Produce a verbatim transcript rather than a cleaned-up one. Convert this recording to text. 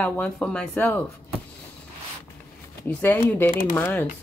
I want for myself. You said you didn't mind.